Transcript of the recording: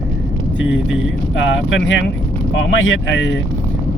ที่เพิ่นแฮงออกมาเฮ็ดไอ้